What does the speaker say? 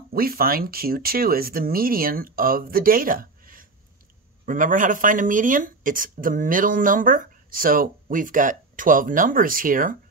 We find Q2 as the median of the data. Remember how to find a median? It's the middle number. So we've got 12 numbers here.